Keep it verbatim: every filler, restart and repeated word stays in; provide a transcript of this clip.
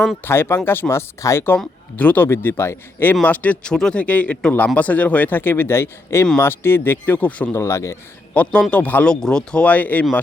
থাই পাঙ্গাস মাছ খায় কম, দ্রুত বৃদ্ধি পায়। এই মাছটি ছোট থেকেই একটু লম্বা সাইজের হয়ে থাকে বিধায় এই মাছটি দেখতেও খুব সুন্দর লাগে। অত্যন্ত ভালো গ্রোথ হওয়ায় এই মাছ।